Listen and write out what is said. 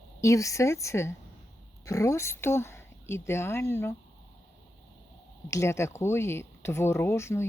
І все це просто ідеально для такої творожної.